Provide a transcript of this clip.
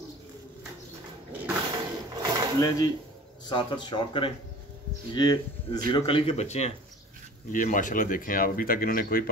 लें जी, साथ साथ शौक करें। ये ज़ीरो कली के बच्चे हैं ये, माशाल्लाह देखें आप, अभी तक इन्होंने कोई।